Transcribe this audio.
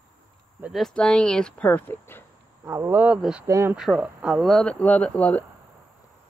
But this thing is perfect. I love this damn truck. I love it, love it, love it.